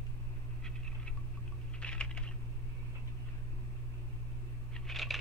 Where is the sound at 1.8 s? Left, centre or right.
Centre.